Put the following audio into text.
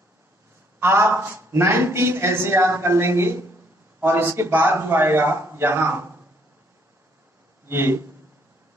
आप 19 ऐसे याद कर लेंगे और इसके बाद जो आएगा यहां ये।